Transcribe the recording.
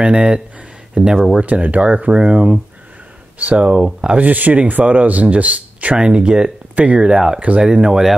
In it, had never worked in a dark room. So I was just shooting photos and just trying to figure it out because I didn't know what